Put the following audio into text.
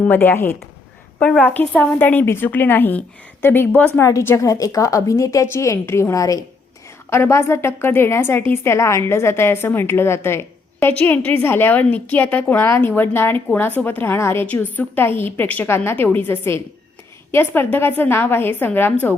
मध्ये आहेत. पण राखी सावंत आणि बिचुकले नाही तर बिग बॉस मराठीच्या घरात एका अभिनेत्याची एंट्री होणार आहे. अरबाजला टक्कर देण्यासाठीच त्याला आणलं जात आहे असं म्हटलं जात आहे. त्याची एंट्री झाल्यावर निक्की आता कोणाला निवडणार आणि कोणासोबत राहणार याची उत्सुकताही प्रेक्षकांना तेवढीच असेल. या स्पर्धकाचं नाव आहे संग्राम.